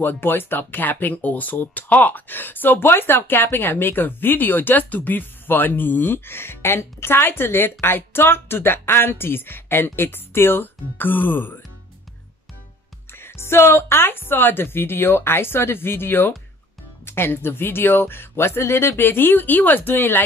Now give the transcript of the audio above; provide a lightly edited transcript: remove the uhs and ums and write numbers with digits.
What Boy Stop Capping also taught. So Boy Stop Capping, I make a video just to be funny and title it, I Talk to the Aunties and It's Still Good. So I saw the video, and the video was a little bit, he was doing like